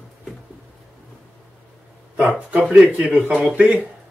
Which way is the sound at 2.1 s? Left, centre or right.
Right.